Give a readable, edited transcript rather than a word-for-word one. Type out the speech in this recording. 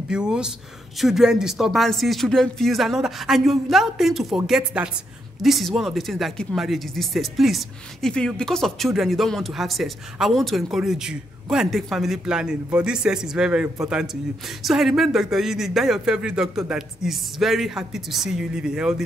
Bills, children disturbances, children fees, and all that. And you now tend to forget that this is one of the things that keep marriage, is this sex. Please, if you, because of children, you don't want to have sex, I want to encourage you, go and take family planning. But this sex is very, very important to you. So I remain Dr. Unique, that your favorite doctor that is very happy to see you live a healthy